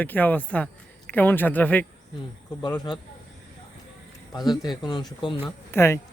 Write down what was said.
কি অবস্থা, কেমন স্বাদ রাফিক? খুব ভালো স্বাদ, বাজার থেকে কোনো অংশ কম না। তাই।